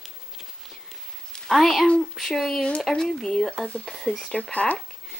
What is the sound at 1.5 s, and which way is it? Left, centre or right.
Speech, centre.